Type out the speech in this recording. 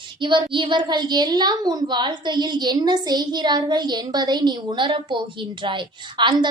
இவர்கள் எல்லாம் உன் வாழ்க்கையில் என்ன செய்கிறார்கள் என்பதை நீ உணரப் போகின்றாய். அந்த